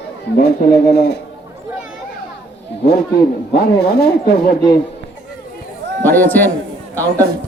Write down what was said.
বল চলে গেল গোলকির বারের অনেক উপর দিয়ে। বাড়িয়েছেন কাউন্টার।